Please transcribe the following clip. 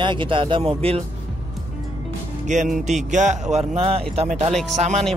Kita ada mobil Gen 3 warna hitam metalik, sama nih.